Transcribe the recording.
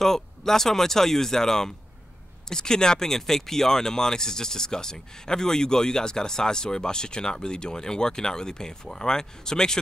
So last one I'm going to tell you is that it's kidnapping and fake PR and mnemonics is just disgusting. Everywhere you go, you guys got a side story about shit you're not really doing and work you're not really paying for, all right? So make sure